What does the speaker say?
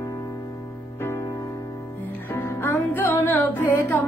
And I'm gonna pick up.